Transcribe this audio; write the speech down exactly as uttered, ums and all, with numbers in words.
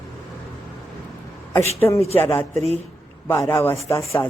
अष्टमीच्या रात्री बारा वाजता साजरा.